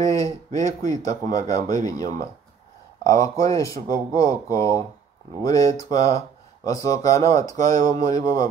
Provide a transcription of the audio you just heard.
Be kwita ku magambo y'ibinyoma. Abakoresha ubwo bwoko uburetwa basohokana n'abatware bo muri bo.